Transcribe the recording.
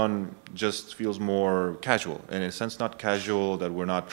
Just feels more casual. In a sense, not casual that we're not